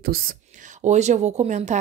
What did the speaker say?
Hoje eu vou comentar.